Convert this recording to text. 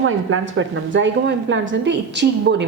Implants పెట్టినాం. Zygoma implants అంటే ఈ చీక్ బోన్.